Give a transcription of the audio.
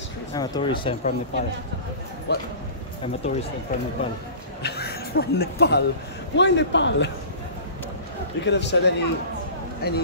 I'm a tourist. I'm from Nepal. What? I'm a tourist. I'm from Nepal. From Nepal? Why Nepal? You could have said any.